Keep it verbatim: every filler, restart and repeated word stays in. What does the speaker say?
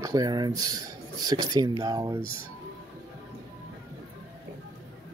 Clearance, sixteen dollars.